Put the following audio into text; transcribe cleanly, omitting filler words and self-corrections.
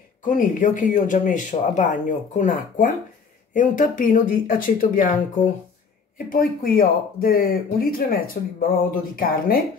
Coniglio che io ho già messo a bagno con acqua e un tappino di aceto bianco. E poi qui ho 1,5 litri di brodo di carne.